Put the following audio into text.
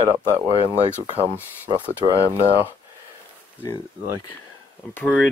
Head up that way and legs will come roughly to where I am now. Like, I'm pretty